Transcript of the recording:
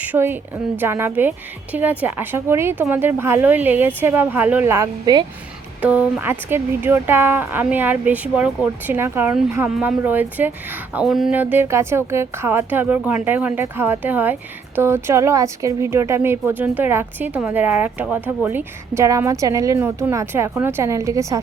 অবশ্যই জানাবে, ঠিক আছে? আশা করি তোমাদের ভালোই লেগেছে বা ভালো লাগবে। তো আজকের ভিডিওটা আমি আর বেশি বড় করছি না, কারণ মাম্মাম রয়েছে, অন্যদের কাছে ওকে খাওয়াতে হবে, ওর ঘন্টায় ঘন্টায় খাওয়াতে হয়। তো চলো আজকের ভিডিওটা আমি এই পর্যন্ত রাখছি। তোমাদের আর একটা কথা বলি, যারা আমার চ্যানেলে নতুন আছো এখনও চ্যানেলটিকে